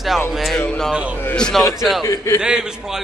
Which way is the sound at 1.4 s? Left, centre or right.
Centre.